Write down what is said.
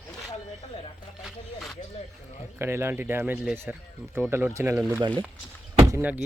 ఎక్కడ ఎలాంటి డ్యామేజ్ లేదు sir. Total original ఉంది బండి. చిన్న.